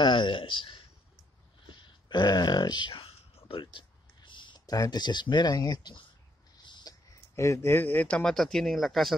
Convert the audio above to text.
Esta gente se esmera en esto. Esta mata tiene en la casa.